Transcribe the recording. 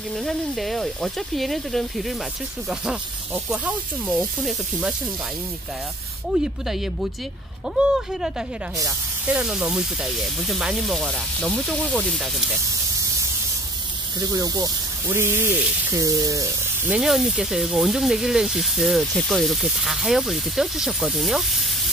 기는 하는데요. 어차피 얘네들은 비를 맞출 수가 없고 하우스 뭐 오픈해서 비 맞추는 거 아니니까요. 예쁘다. 얘 뭐지? 어머, 헤라다, 헤라, 헤라. 헤라 너 너무 예쁘다. 얘 물 좀 많이 먹어라. 너무 쪼글거린다 근데. 그리고 요거 우리 그 매니저 언니께서 이거 온종 네길렌시스 제 거 이렇게 다 하엽을 이렇게 떼어주셨거든요.